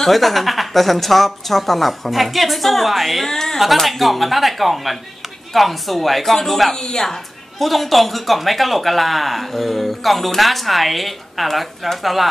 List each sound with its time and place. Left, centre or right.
0.0 s speech: centre
3.3 s speech: centre
3.7 s speech: centre
6.7 s speech: centre
7.5 s speech: centre